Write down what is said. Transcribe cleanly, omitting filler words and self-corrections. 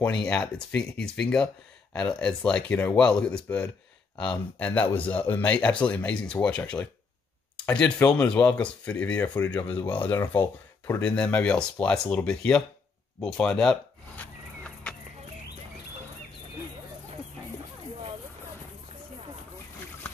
Pointing out his finger, and it's like, you know, wow, look at this bird. And that was absolutely amazing to watch, actually. I did film it as well. I've got some video footage of it as well. I don't know if I'll put it in there. Maybe I'll splice a little bit here. We'll find out.